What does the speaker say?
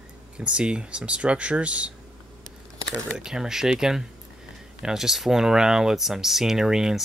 You can see some structures. Sorry for the camera shaking. I was just fooling around with some scenery and